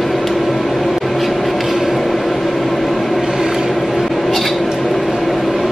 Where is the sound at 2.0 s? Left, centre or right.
Centre.